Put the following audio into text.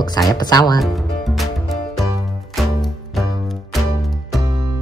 Sayap pesawat.